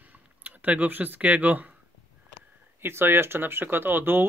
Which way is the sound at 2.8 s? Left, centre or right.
Right.